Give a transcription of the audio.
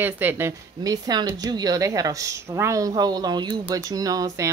That mishandled you, yo. They had a stronghold on you, but you know what I'm saying?